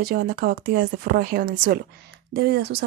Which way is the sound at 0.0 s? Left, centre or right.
Right.